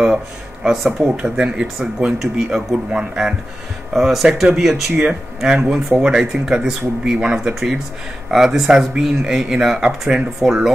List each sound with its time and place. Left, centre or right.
0.7 s speech: centre